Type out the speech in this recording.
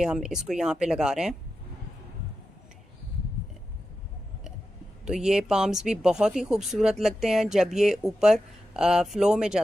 हम इसको यहाँ पे लगा रहे हैं। तो ये पाम्स भी बहुत ही खूबसूरत लगते हैं जब ये ऊपर फ्लो में जाते।